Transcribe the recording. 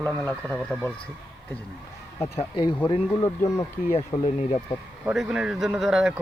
খোলামেলা কথাবার্তা বলছে, এই জন্য। আচ্ছা, এই হরিণগুলোর জন্য কি আসলে নিরাপদ? হরিণের জন্য তারা।